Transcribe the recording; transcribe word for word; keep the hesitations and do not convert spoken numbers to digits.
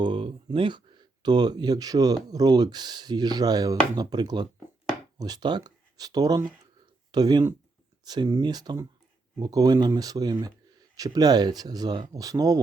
Них, то якщо ролик з'їжджає, наприклад, ось так, в сторону, то він цим містом, боковинами своїми, чіпляється за основу.